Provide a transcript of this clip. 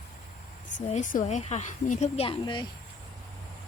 สวยๆค่ะ มีทุกอย่างเลย